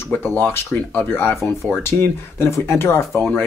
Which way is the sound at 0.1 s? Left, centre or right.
Left.